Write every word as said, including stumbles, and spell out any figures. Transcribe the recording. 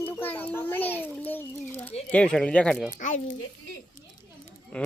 દુકાને મને લઈ દીધો. કેવી ચકલી દેખાડી દો. આવી.